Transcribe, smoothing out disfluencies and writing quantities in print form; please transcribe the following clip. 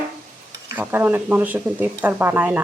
ঢাকার অনেক মানুষও কিন্তু ইফতার বানায় না।